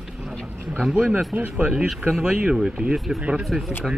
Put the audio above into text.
Конвойная служба лишь конвоирует, и если в процессе